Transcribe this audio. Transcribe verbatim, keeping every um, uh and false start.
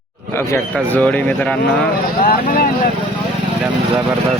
बघू शकता जोडी मित्रांनो, एकदम जबरदस्त.